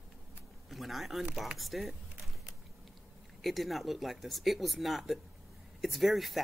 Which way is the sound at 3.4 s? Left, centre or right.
Centre.